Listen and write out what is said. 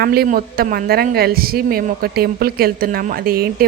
Family మొత్తం అందరం కలిసి మేము ఒక టెంపుల్కి వెళ్తున్నాము. అది ఏం